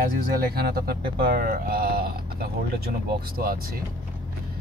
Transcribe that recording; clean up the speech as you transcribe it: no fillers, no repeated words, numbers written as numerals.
As usual এখানে তো আপনার পেপার, আপনার হোল্ডের জন্য বক্স তো আছে।